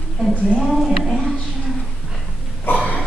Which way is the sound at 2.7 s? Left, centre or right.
Left.